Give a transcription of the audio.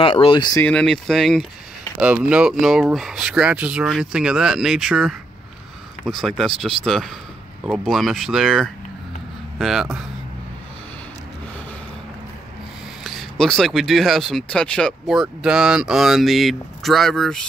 Not really seeing anything of note, no scratches or anything of that nature. Looks like that's just a little blemish there. Yeah. Looks like we do have some touch-up work done on the driver's